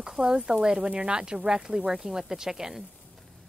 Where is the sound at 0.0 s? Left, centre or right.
Centre.